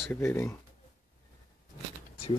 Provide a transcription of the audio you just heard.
Excavating.